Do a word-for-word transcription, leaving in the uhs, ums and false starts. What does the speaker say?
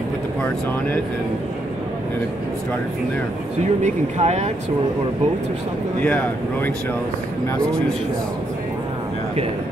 Put the parts on it, and and it started from there. So you were making kayaks or, or boats or something like that? Yeah, rowing shells in Massachusetts. Rowing shells. Wow. Yeah. Okay.